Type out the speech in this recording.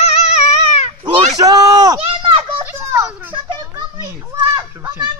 Kusza! Nie ma go tu! To tylko mój głos! Bo mam